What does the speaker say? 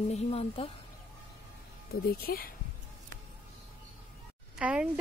नहीं मानता, तो देखें। एंड।